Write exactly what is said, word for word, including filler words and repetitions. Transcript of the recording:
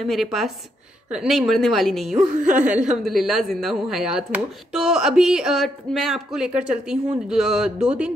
मेरे पास। नहीं, मरने वाली नहीं हूँ, अल्हम्दुलिल्लाह ज़िंदा हूँ, हयात हूँ। तो अभी आ, मैं आपको लेकर चलती हूँ दो दिन।